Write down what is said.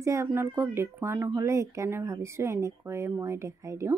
যে আপোনালোকক দেখুওৱা নহ'লে, সেইকাৰণে ভাবিছোঁ এনেকৈয়ে মই দেখাই দিওঁ।